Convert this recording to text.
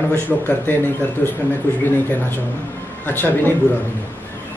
कारणवश लोग करते हैं नहीं करते, उसमें मैं कुछ भी नहीं कहना चाहूँगा, अच्छा भी नहीं बुरा भी नहीं।